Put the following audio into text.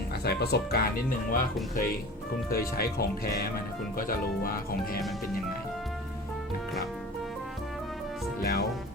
อาศัยประสบการณ์นิดนึงว่าคุณเคยใช้ของแท้มานะคุณก็จะรู้ว่าของแท้มันเป็นยังไง นะครับ เสร็จแล้ว